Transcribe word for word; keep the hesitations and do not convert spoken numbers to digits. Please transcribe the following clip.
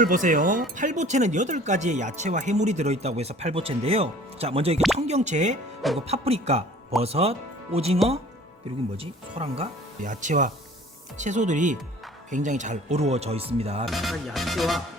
보세요. 팔보채는 여덟 가지의 야채와 해물이 들어있다고 해서 팔보채인데요. 자, 먼저 이게 청경채, 그리고 파프리카, 버섯, 오징어, 그리고 뭐지? 소란가? 야채와 채소들이 굉장히 잘 어우러져 있습니다. 야채와.